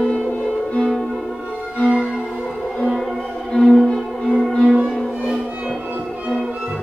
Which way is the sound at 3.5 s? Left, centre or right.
Centre.